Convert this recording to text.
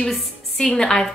She was seeing that I've